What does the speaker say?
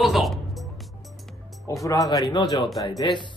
どうぞ。お風呂上がりの状態です。